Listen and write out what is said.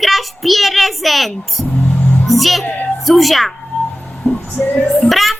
Kraść prezent. Gdzie Zuzia? Brawo!